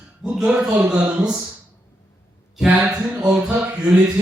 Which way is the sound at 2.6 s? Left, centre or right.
Centre.